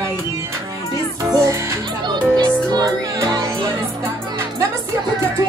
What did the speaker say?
This book is about the story. You understand? Let me see you put your two.